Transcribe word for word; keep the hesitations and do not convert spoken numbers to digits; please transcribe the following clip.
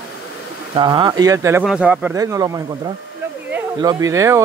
Ajá, y el teléfono se va a perder y no lo vamos a encontrar. Los videos. Los videos.